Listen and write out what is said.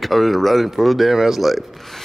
Coming and running for his damn ass life.